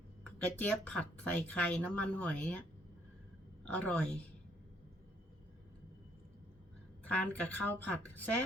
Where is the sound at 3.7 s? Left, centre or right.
Centre.